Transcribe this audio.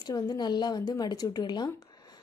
வந்து நல்லா வந்து மடித்து விட்டுடலாம்.